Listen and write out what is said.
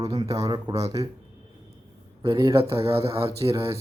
பொழுதும் தவறக்கூடாது. வெளியிடத்தகாத ஆர்ச்சி.